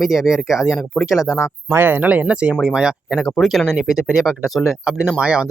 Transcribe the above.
அமைதியாகவே இருக்கு. அது எனக்கு பிடிக்கல தானா மாயா, என்னால் என்ன செய்ய முடியும் மாயா, எனக்கு பிடிக்கலன்னு நீ போய்ட்டு பெரியப்பா கிட்ட சொல்லு அப்படின்னு மாயா வந்து.